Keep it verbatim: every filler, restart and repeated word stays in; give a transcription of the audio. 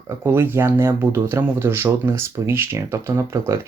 Коли я не буду отримувати жодних сповіщень. Тобто, наприклад,